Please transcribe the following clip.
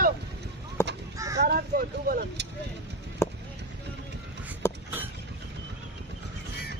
18 score, 2 ball.